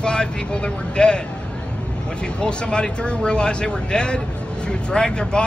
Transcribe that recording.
Five people that were dead. When she pulled somebody through, realized they were dead, she would drag their body.